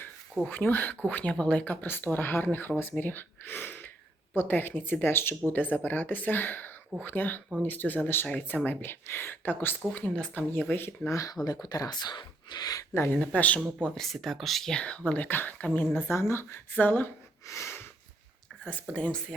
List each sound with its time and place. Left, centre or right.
0.4 s speech: left
11.1 s speech: left
11.6 s speech: left
12.9 s speech: left
13.1 s speech: left
13.9 s speech: centre
14.8 s speech: centre
15.0 s speech: left
16.0 s speech: left
16.7 s speech: left
17.5 s sniff: left
18.7 s speech: left